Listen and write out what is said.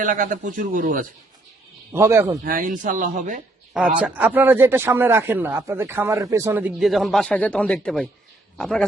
এলাকাতে প্রচুর গরু আছে। হবে এখন? হ্যাঁ, ইনশাল্লাহ হবে। আচ্ছা, আপনারা যেটা সামনে রাখেন না, আপনাদের খামারের পেছনের দিক দিয়ে যখন বাসায় যায় তখন দেখতে পাই। আপনার কাছে।